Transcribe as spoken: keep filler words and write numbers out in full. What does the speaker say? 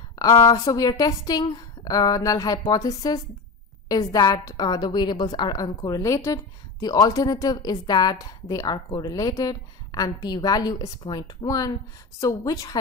Uh, so we are testing uh, null hypothesis is that uh, the variables are uncorrelated. The alternative is that they are correlated, and p-value is zero point one. So which